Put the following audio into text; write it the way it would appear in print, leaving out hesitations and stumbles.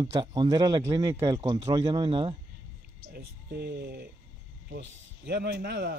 ¿Dónde era la clínica del control? ¿Ya no hay nada? Pues ya no hay nada.